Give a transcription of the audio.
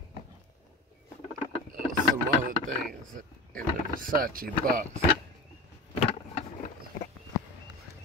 Some other things in the Versace box.